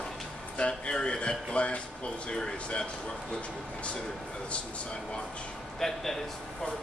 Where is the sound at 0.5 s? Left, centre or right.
Left.